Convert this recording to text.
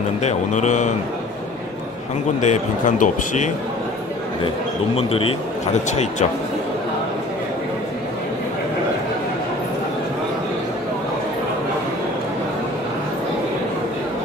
왔는데 오늘은 한 군데에 빈칸도 없이 논문들이 가득 차 있죠.